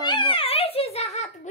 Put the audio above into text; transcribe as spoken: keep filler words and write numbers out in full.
إيش إذا حط.